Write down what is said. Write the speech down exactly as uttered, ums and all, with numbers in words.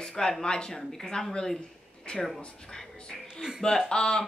Subscribe to my channel because I'm really terrible subscribers. But um.